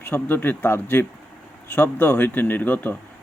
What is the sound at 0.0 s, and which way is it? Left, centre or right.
Speech, left.